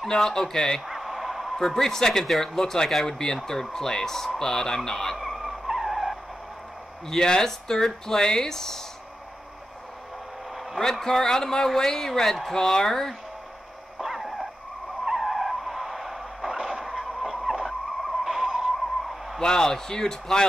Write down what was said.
No, okay. For a brief second there, it looked like I would be in third place, but I'm not. Yes, third place. Red car out of my way, red car. Wow, huge pile.